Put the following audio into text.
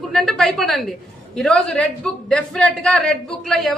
అంటే భయపడండి. ఈ రోజు red book definite గా రెడ్ బుక్ లో.